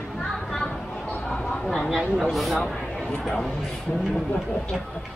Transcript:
Cái này nhanh đâu được đâu.